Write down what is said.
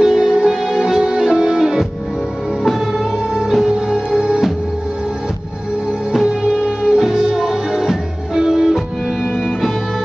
(no speech)